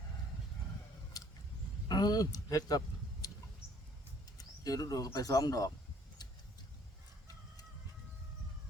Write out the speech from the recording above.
เผ็ดครับ เจอลูกโดดไปสองดอก